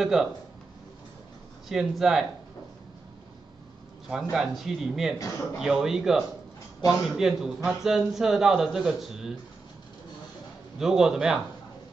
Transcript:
这个现在传感器里面有一个光敏电阻，它侦测到的这个值，如果怎么样？